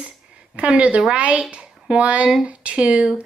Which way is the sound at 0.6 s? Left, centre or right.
Right.